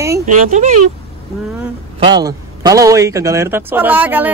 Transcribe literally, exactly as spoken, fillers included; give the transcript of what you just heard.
Eu também. Hum. Fala. Fala oi, que a galera tá com saudade. Olá, galera.